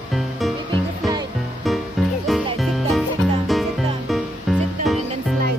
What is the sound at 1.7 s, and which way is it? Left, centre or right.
Music, centre.